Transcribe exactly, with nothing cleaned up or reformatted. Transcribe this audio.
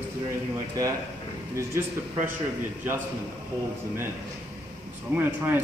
Or anything like that. It is just the pressure of the adjustment that holds them in. So I'm gonna try and